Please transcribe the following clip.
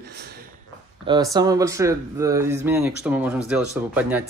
Самые большие изменения, что мы можем сделать, чтобы поднять